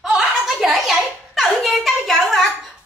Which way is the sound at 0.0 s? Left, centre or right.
Centre.